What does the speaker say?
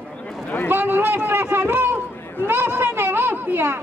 Con nuestra salud no se negocia.